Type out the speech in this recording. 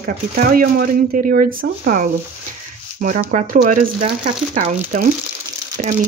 Capital e eu moro no interior de São Paulo. Moro a 4 horas da capital, então, pra mim.